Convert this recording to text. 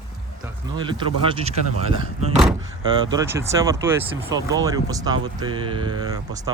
Так, ну електробагажничка немає, да. Ну, ні. До речі, це вартує 700 доларів поставити.